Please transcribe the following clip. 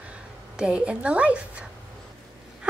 Day in the life.